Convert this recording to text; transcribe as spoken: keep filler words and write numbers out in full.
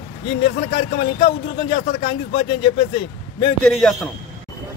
ఈ నిరసన కార్యక్రమాలు ఇంకా ఉధృతం చేస్తుంది కాంగ్రెస్ పార్టీ అని చెప్పేసి మేము తెలియజేస్తున్నాం.